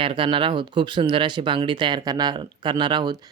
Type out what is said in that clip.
करणार आहोत. खूप सुंदर अशी बांगडी तयार करणार आहोत.